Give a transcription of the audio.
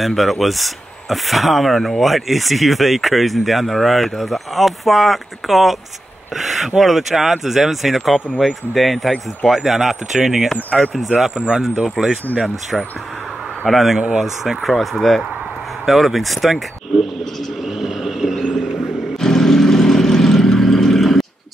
But it was a farmer in a white SUV cruising down the road. I was like, oh fuck, the cops. What are the chances? I haven't seen a cop in weeks, and Dan takes his bike down after tuning it and opens it up and runs into a policeman down the street. I don't think it was. Thank Christ for that. That would have been stink.